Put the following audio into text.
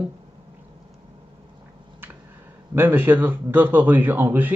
Même s'il y a d'autres religions en Russie,